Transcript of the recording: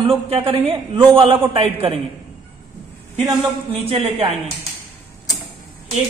हम लोग क्या करेंगे, लो वाला को टाइट करेंगे, फिर हम लोग नीचे लेके आएंगे। एक।